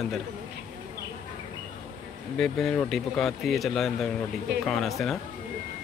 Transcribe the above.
اندر۔ بےبے نے روٹی پکا تی اے، چلا اندر روٹی کھان واسطے نا۔